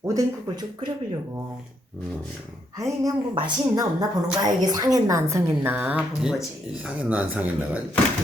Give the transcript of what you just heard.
오뎅국을 좀 끓여보려고. 아니 그냥 뭐 맛이 있나 없나 보는 거야. 이게 상했나 안 상했나 보는 거지. 상했나 안 상했나가.